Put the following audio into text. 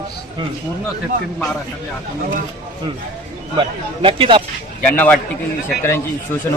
पूर्ण शेतकरी महाराष्ट्रातले आक्रमक. बरं, नक्कीच. ज्यांना वाटते की शेतकऱ्यांची शोषण.